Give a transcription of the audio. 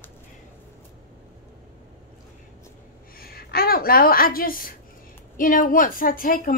I don't know. I just, you know, once I take them